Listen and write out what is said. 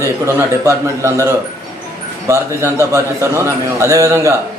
ఇక్కడున్న డిపార్ట్మెంట్లు అందరూ భారతీయ జనతా పార్టీ తరఫున మేము అదేవిధంగా.